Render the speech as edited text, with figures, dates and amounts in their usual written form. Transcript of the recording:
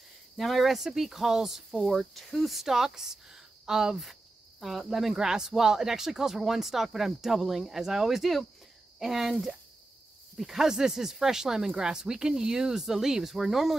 Now my recipe calls for 2 stalks of lemongrass. Well, it actually calls for 1 stalk, but I'm doubling as I always do. And because this is fresh lemongrass, we can use the leaves where normally